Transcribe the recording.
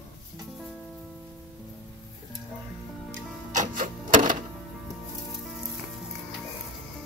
(no speech)